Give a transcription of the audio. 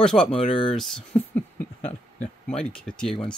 Swap motors. I don't know. Might get a TA1.